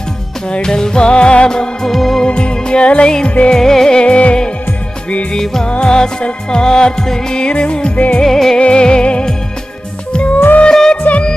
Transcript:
கடல் வானம் பூமி அலைந்தே விழிவாசல் பார்த்து இருந்தே.